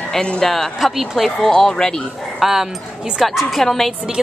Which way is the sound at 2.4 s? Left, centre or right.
Centre.